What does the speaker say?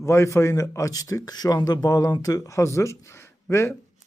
Wi-Fi'ni açtık. Şu anda bağlantı hazır ve